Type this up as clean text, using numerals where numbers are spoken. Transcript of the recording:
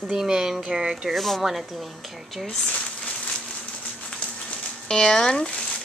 The main character, well, one of the main characters. And